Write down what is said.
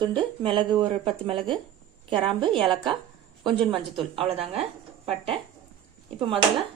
துண்டு மிளகு, ஒரு 10 மிளகு, கிராம்பு, ஏலக்காய், கொஞ்சம் மஞ்சத்தூள், அவ்வளோதாங்க. பட்டை. இப்போ முதல்ல